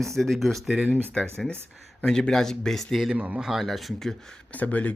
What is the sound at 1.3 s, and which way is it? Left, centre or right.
Speech, centre.